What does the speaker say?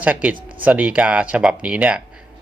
ชกฤษฎีกาฉบับนี้เนี่ย